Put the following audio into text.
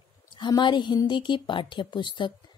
हमारी हिंदी की पाठ्य पुस्तक।